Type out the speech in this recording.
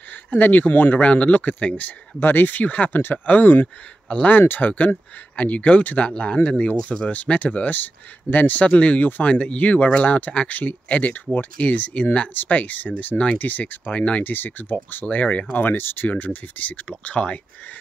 And then you can wander around and look at things. But if you happen to own a land token and you go to that land in the Orthoverse metaverse, then suddenly you'll find that you are allowed to actually edit what is in that space, in this 96 by 96 voxel area. Oh, and it's 256 blocks high.